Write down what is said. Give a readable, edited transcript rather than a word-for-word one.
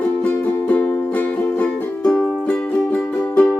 (no speech)